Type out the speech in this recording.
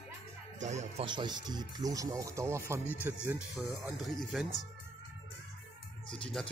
Da ja wahrscheinlich die Logen auch dauervermietet sind für andere Events, sind die natürlich.